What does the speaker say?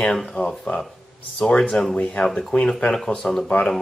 Ten of Swords, and we have the Queen of Pentacles on the bottom.